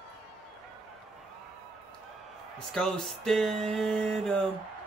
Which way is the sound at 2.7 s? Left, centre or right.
Centre.